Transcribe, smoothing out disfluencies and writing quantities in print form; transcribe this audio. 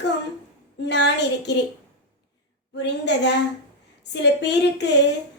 நான் இருக்கிறேன். புரிந்ததா? சில பேருக்கு